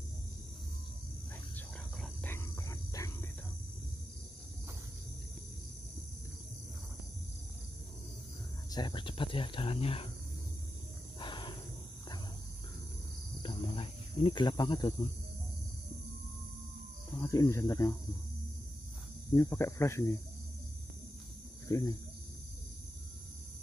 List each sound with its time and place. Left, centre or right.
2.0 s a sound: centre
8.6 s speech: centre
11.1 s a sound: centre
13.4 s cricket: left
17.2 s speech: centre
19.3 s speech: centre
21.6 s speech: centre